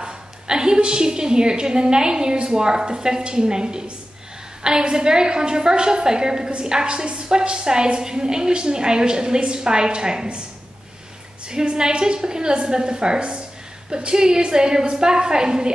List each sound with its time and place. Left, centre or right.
0.0 s a woman's voice: centre
11.4 s a woman's voice: right